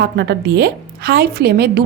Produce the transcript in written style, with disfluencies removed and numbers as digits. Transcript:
ঢাকনাটা দিয়ে হাই ফ্লেমে দু